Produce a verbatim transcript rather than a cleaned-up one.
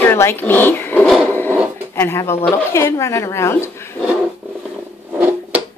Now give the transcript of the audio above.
You're like me and have a little kid running around.